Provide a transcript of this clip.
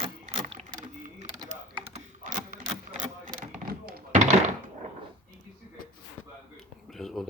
Biraz.